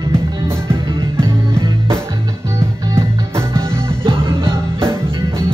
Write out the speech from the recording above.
Talking about the things.